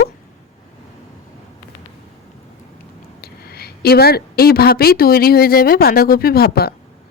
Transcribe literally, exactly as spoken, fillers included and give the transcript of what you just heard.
এবার এই ভাপেই তৈরি হয়ে যাবে বাঁধাকপি ভাপা।